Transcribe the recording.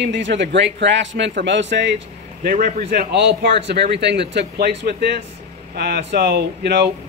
These are the great craftsmen from Osage. They represent all parts of everything that took place with this. So, you know,